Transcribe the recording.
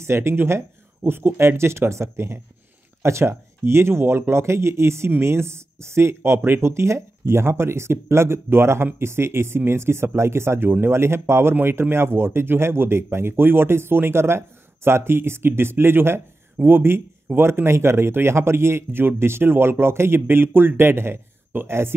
Setting जो है उसको एडजस्ट कर सकते हैं। अच्छा, ये जो वॉल क्लॉक है ये एसी मेंस से ऑपरेट होती है। यहाँ पर इसके प्लग द्वारा हम इसे एसी मेंस की सप्लाई के साथ जोड़ने वाले हैं। पावर मॉनिटर में आप वोल्टेज जो है वो देख पाएंगे, कोई वोल्टेज शो नहीं कर रहा है। साथ ही इसकी डिस्प्ले जो है वो भी वर्क नहीं कर रही है। तो यहाँ पर ये जो digital wall clock है ये बिल्कुल डेड है। तो ऐसी